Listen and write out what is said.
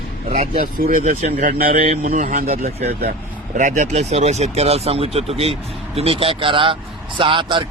राज्यात सूर्यदर्शन घडणार आहे, म्हणून हा अंदाज लक्षात घ्यायचा. राज्यातल्या सर्व शेतकऱ्याला सांगू इच्छितो की तुम्ही काय करा, 6 तारखे.